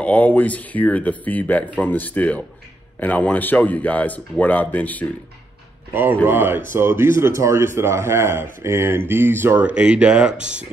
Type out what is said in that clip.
Always hear the feedback from the steel. And I want to show you guys what I've been shooting. All right, so these are the targets that I have, and these are ADAPTs.